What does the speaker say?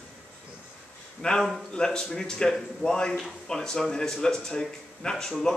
Now we need to get y on its own here, so let's take natural log.